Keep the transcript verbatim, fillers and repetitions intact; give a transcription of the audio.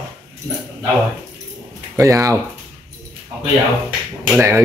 Đâu rồi? Có dao không? Không có dao. Có đèn.